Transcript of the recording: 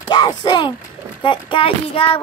一聲，而家。